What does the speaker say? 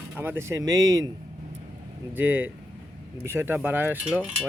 আমাদের সেই মেইন যে বিষয়টা বাড়ায় আসলো।